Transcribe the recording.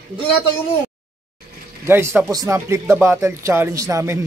Hindi na tayo mo. Guys, tapos na ang Flip the Bottle challenge namin.